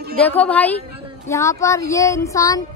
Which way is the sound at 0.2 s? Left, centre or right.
Centre.